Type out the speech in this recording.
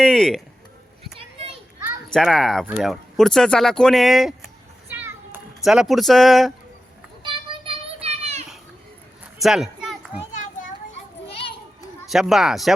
चला पुढचं चला, कोण आहे? चला पुढचं चल. शब्बास.